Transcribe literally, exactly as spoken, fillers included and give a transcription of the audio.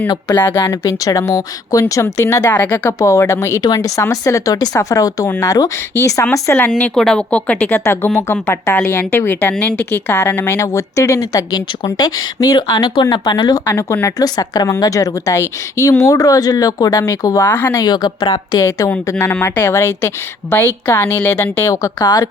నొప్పిలాగా అనిపించడము, కొంచెం తిన్నది అరగకపోవడము, ఇటువంటి సమస్యలతోటి సఫర్ అవుతూ ఉన్నారు. ఈ సమస్యలన్నీ కూడా ఒక్కొక్కటిగా తగ్గుముఖం పట్టాలి అంటే వీటన్నింటికి కారణమైన ఒత్తిడిని తగ్గించుకుంటే మీరు అనుకున్న పనులు అనుకున్నట్లు సక్రమంగా జరుగుతాయి. ఈ మూడు రోజుల్లో కూడా మీకు వాహన యోగ ప్రాప్తి అయితే ఉంటుందన్నమాట. ఎవరైతే బైక్ కానీ లేదంటే ఒక కారు.